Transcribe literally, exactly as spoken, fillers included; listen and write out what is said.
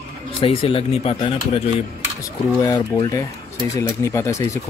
सही से लग नहीं पाता है ना, पूरा जो ये स्क्रू है और बोल्ट है सही से लग नहीं पाता है, सही से।